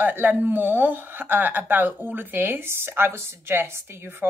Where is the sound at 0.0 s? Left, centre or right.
Right.